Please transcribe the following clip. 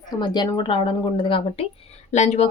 So మధ్యాహ్నం కూడా రావడానికి ఉండదు కాబట్టి లంచ్ బాక్స్.